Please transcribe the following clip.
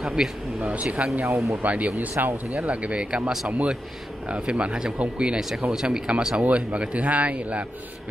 Khác biệt, nó chỉ khác nhau một vài điểm như sau. Thứ nhất là cái về cam 360, phiên bản 2.0Q này sẽ không được trang bị cam 360. Và cái thứ hai là